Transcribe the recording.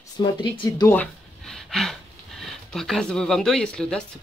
Смотрите до. Показываю вам до, если удастся.